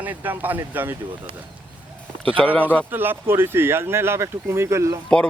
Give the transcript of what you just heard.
পানির দামই দিব দাদা। তো চলেন আমরা তো লাভ করেছি, আজ নাই লাভ একটু কমিয়ে করলাম।